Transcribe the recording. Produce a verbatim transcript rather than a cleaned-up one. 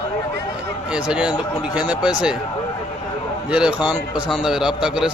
ये सजने को दिखेंदे पैसे, जेरे खान को पसंद आवे राब्ता करे।